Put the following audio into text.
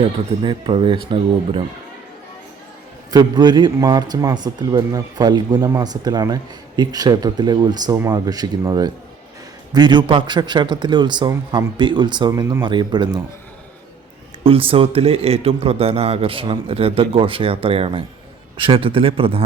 ക്ഷേത്രത്തിന്റെ പ്രവേശന ഗോപുരം. ഫെബ്രുവരി മാർച്ച് മാസത്തിൽ വരുന്ന ഫൽഗുന മാസത്തിലാണ് ഈ ക്ഷേത്രത്തിലെ ഉത്സവം ആഘോഷിക്കുന്നത്. വിരൂപാക്ഷ ക്ഷേത്രത്തിലെ ഉത്സവം ഹംപി ഉത്സവമെന്നും അറിയപ്പെടുന്നു. ഉത്സവത്തിലെ ഏറ്റവും പ്രധാന ആകർഷണം രഥഘോഷയാത്രയാണ്. ക്ഷേത്രത്തിലെ പ്രധാന